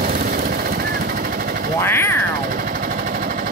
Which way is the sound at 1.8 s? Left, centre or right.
Centre.